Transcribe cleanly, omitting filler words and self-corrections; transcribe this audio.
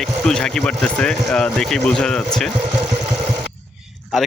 একটু ঝাঁকি বাড়তেছে, দেখেই বোঝা যাচ্ছে। আর।